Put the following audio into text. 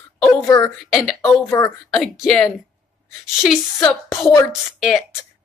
Over and over again. She supports it.